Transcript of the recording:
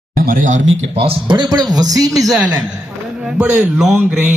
हमारे आर्मी के पास बड़े बड़े वसी मिसाइल हैं, बड़े लॉन्ग रेंज।